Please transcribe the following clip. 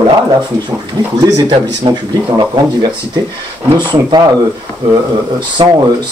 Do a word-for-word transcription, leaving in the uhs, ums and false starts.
La fonction publique ou les établissements publics dans leur grande diversité ne sont pas euh, euh, sans,